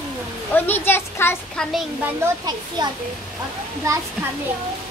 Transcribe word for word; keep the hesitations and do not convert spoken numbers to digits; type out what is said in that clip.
Only just cars coming, but no taxi or, or bus coming.